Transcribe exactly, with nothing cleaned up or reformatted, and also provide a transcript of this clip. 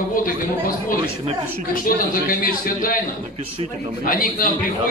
Работает, и мы посмотрим, Напишите, что там за коммерческая тайна. Напишите там. Они к нам приходят.